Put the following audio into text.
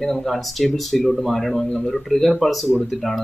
നമുക്ക് അൺസ്റ്റേബിൾ സ്റ്റേറ്റിലോട്ട് മാറണമെങ്കിൽ നമ്മളൊരു ട്രിഗർ പൾസ് കൊടുത്തിട്ടാണ്.